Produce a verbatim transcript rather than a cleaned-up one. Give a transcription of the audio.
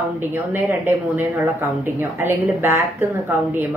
Counting ഒന്ന് രണ്ട് മൂന്ന് എന്നുള്ള കൗണ്ടിങ്ങോ അല്ലെങ്കിൽ ബാക്ക് നിന്ന് കൗണ്ട് ചെയ്യുമ്പോൾ.